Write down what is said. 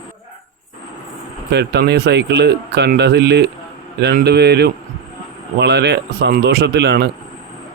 പെട്ടെന്ന് ഈ സൈക്കിള് കണ്ടതിൽ രണ്ടുപേരും വളരെ സന്തോഷത്തിലാണ്.